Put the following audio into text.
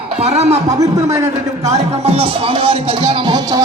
పరమ పవిత్రమైనటువంటి కార్యక్రమంలో స్వామివారి కళ్యాణ మహోత్సవం.